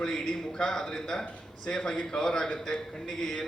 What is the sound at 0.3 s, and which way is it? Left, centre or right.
A man's voice, centre.